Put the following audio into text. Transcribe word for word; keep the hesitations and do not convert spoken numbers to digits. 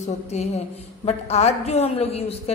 होते हैं, बट आज जो हम लोग यूज़ कर।